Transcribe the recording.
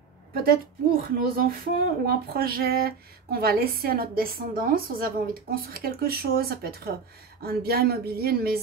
Peut-être pour nos enfants ou un projet qu'on va laisser à notre descendance. Vous avez envie de construire quelque chose, ça peut être un bien immobilier, une maison.